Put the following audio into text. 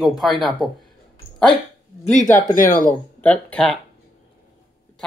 Pineapple. I leave that banana alone. That cat.